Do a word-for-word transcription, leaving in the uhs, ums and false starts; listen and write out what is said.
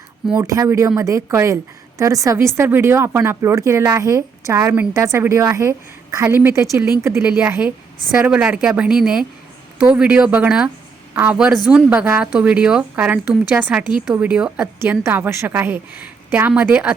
मोठ्या व्हिडिओमध्ये कळेल. तर सविस्तर व्हिडिओ आपण अपलोड केलेला आहे, चार मिनिटाचा व्हिडिओ आहे. खाली मी त्याची लिंक दिलेली आहे. सर्व लाडक्या बहिणीने तो व्हिडिओ बघणं आवर्जून बघा तो व्हिडिओ, कारण तुमच्यासाठी तो व्हिडिओ अत्यंत आवश्यक आहे. त्यामध्ये.